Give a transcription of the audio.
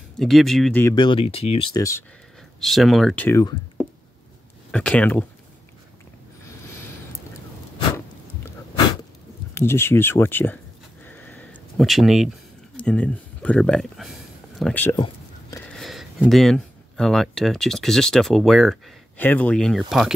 It gives you the ability to use this similar to a candle. You just use what you need and then put her back like so. And then I like to, just because this stuff will wear heavily in your pocket.